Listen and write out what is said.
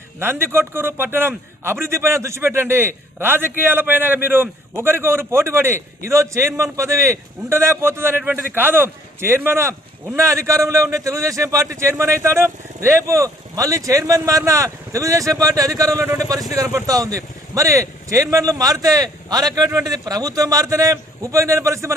నందికొట్కూరు పట్టణం అభివృద్ధి పైన దృష్టి పెట్టండి. రాజకీయాలపైన మీరు ఒకరికొకరు పోటీపడి ఇదో చైర్మన్ పదవి ఉంటుందా పోతుందా అనేటువంటిది కాదు. చైర్మన్ ఉన్న అధికారంలో ఉన్న తెలుగుదేశం పార్టీ చైర్మన్ అవుతాడు. రేపు మళ్ళీ చైర్మన్ మారిన తెలుగుదేశం పార్టీ అధికారంలో ఉన్నటువంటి పరిస్థితి కనపడతా ఉంది. మరి చైర్మన్లు మారితే ఆ రకమైనటువంటిది ప్రభుత్వం మారితేనే ఉపయోగం పరిస్థితి.